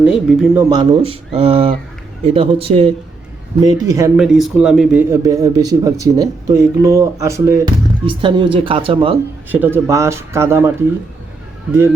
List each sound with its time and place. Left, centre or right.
0.0 s speech: centre
4.2 s speech: centre; by 9.1 s right
9.5 s speech: centre